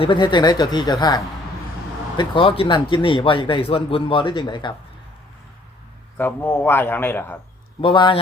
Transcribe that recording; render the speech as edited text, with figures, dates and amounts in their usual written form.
นี่เพิ่นเฮ็ดจังไดเจ้าที่เจ้าทาง เพิ่นขอกินนั่นกินนี่บ่อยากได้ส่วนบุญบ่หรือจังไดครับ ก็บ่ว่าอย่างไรล่ะครับ บ่ว่า